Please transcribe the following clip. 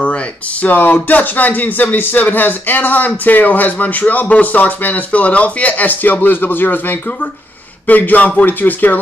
All right, so Dutch 1977 has Anaheim, Teo has Montreal, Bo Sox Man has Philadelphia, STL Blues 00 has Vancouver, Big John 42 is Carolina.